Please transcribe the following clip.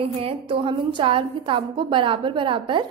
हैं। तो हम इन चार किताबों को बराबर बराबर।